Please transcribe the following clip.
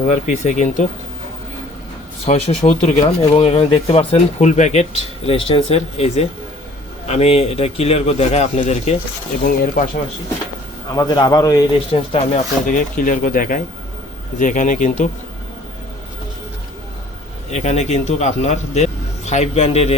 হাজার পিসে কিন্তু 670 গ্রাম। এবং এখানে দেখতে পাচ্ছেন ফুল প্যাকেট রেজিস্ট্যান্সের, এই যে আমি এটা ক্লিয়ার করে দেখাই আপনাদেরকে। এবং এর পাশাপাশি আমাদের আবারও এই রেজিস্ট্যান্সটা আমি আপনাদেরকে ক্লিয়ার করে দেখাই যে এখানে কিন্তু আপনাদের 5 ব্যান্ডের।